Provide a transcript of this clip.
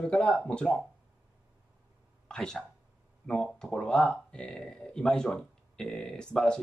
れからもちろん歯医者のところは、今以上に、素晴らしい。